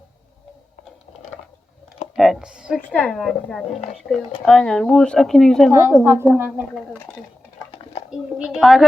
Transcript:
Evet. Üç tane vardı zaten, başka yok. Aynen. Bu akine güzel bak da burada. Mehmet'le görüşürüz. Video.